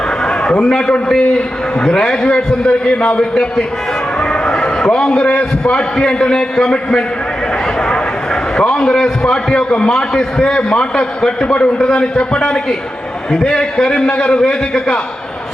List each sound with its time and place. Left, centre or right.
0.6 s a man's voice: centre
8.5 s a man's voice: centre